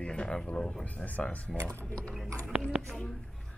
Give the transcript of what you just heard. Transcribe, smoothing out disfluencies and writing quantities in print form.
In the envelope or something small.